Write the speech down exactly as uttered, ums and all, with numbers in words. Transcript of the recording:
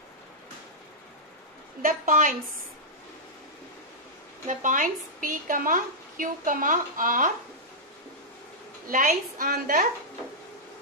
The points the points P comma Q comma R lies on the.